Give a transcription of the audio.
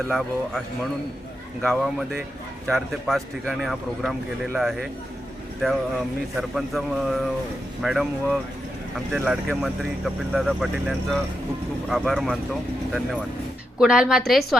लाभ हो म्हणून गावामध्ये 4 ते 5 ठिकाणी हा प्रोग्राम केलेला आहे. त्या मी सरपंच मॅडम व आमचे लाडके मंत्री कपिलदादा पाटील यांचा खूप खूप आभार मानतो. धन्यवाद. कुणाल म्हात्रे.